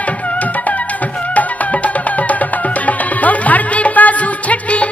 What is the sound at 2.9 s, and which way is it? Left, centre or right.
Music, left.